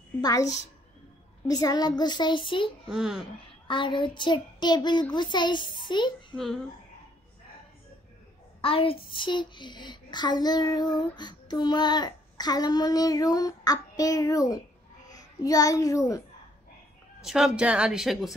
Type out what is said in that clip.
বালিশ বিছানা গুছাইছি, আর হচ্ছে টেবিল গুছাইছি, আর হচ্ছে খালুর রুম, তোমার খালামণির রুম, আপের room, drawing room, সব যা আরিশা।